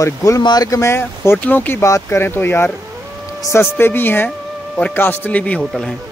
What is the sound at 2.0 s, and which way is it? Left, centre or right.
A man's voice, left.